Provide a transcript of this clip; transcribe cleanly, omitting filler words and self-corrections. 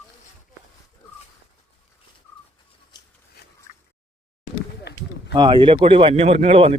ആ ഇതിലെക്കൂടി വന്യമൃഗങ്ങൾ വന്നിട്ടുണ്ട്.